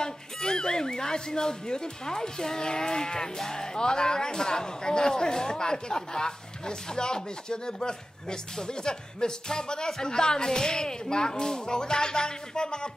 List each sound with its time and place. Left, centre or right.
0.0 s speech: left